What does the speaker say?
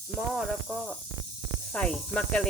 หม้อแล้วก็ ใส่มักกะเล